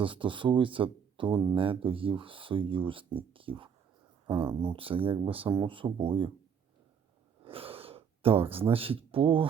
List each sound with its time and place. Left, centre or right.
0.0 s speech: centre
7.4 s speech: right